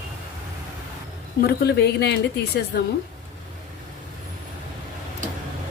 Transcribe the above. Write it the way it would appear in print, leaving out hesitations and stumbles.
మురుకులు వేగినాయండి, తీసేద్దాము.